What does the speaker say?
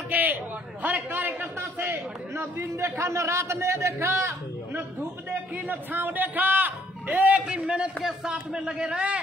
के हर कार्यकर्ता से न दिन देखा न रात ने देखा, न धूप देखी न छांव देखा, एक ही मेहनत के साथ में लगे रहे।